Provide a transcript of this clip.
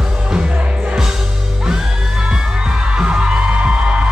Back down.